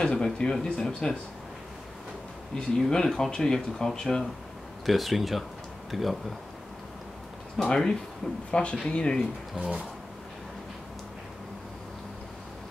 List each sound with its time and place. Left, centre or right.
0.0 s speech: centre
2.5 s speech: centre
4.8 s speech: centre
7.6 s speech: centre